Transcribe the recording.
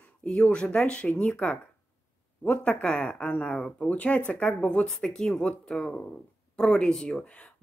Ее уже дальше никак. Вот такая она получается, как бы вот с таким вот прорезью.